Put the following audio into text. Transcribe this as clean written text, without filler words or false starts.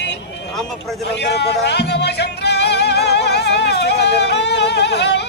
గ్రామ ప్రజలందరూ కూడా సమిష్టిగా నిర్వహించినందుకు.